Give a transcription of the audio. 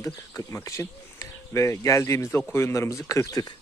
Kırpmak için. Ve geldiğimizde o koyunlarımızı kırptık.